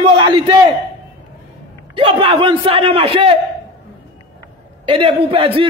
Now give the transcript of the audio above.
Moralite. Yo pa vann sa nan mache. E depi w pèdi.